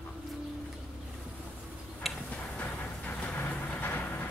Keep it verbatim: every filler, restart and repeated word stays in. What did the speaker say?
(no speech)